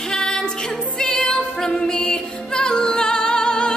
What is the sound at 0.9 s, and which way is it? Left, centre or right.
Music, centre.